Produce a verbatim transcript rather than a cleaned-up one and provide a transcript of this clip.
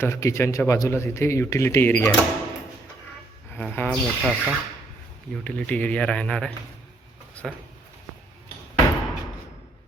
तर किचनच्या बाजूलाच इथे युटिलिटी एरिया आहे. हा हा मोठा असा युटिलिटी एरिया राहणार आहे असा.